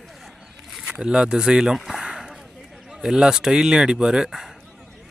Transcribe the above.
எல்லா திசையிலும் எல்லா ஸ்டைல்லையும் அடிப்பார்.